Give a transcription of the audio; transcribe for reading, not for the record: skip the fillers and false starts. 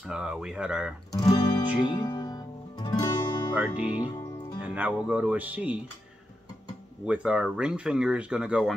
We had our G, our D, and now we'll go to a C with our ring finger is going to go on